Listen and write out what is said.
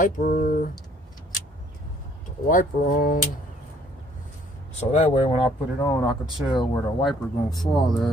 Wiper on. So that way when I put it on, I could tell where the wiper gonna fall at.